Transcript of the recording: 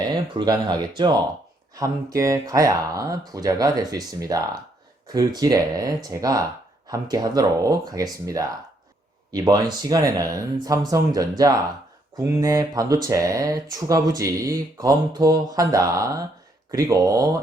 불가능하겠죠? 함께 가야 부자가 될 수 있습니다. 그 길에 제가 함께 하도록 하겠습니다. 이번 시간에는 삼성전자 국내 반도체 추가 부지 검토한다. 그리고